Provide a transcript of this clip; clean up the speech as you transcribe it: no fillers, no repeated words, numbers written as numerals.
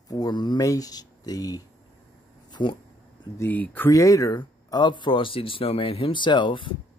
Formation, the creator of Frosty the Snowman himself.